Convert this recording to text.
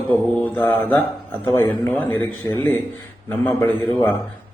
ಬಹುದಾದ ಅಥವಾ ಎನ್ನುವ ನಿರೀಕ್ಷೆಯಲ್ಲಿ ನಮ್ಮ ಬಳಿ ಇರುವ.